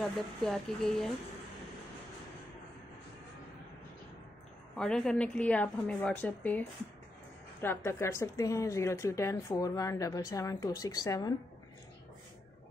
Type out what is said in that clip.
चादर तैयार की गई है। ऑर्डर करने के लिए आप हमें व्हाट्सएप पे राब्ता कर सकते हैं 03104177267।